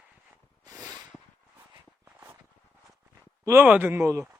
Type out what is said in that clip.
Bulamadın mı oğlum?